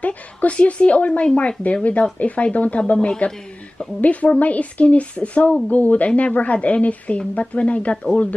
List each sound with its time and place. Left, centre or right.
0.0 s speech: left